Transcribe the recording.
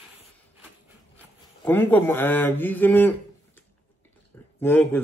Comunque ditemi voi.